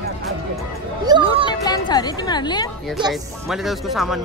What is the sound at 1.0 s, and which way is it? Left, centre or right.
Music, centre.